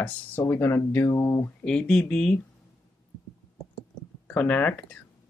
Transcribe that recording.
So we're gonna do ADB connect.